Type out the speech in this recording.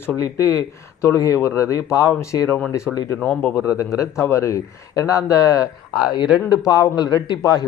சொல்லிட்டு தொழுகையை விடுறது, பாவம் செய்கிறோம் என்று சொல்லிட்டு நோன்பை விடுறதுங்கிறது தவறு. ஏன்னா அந்த இரண்டு பாவங்கள் இரட்டிப்பாகி.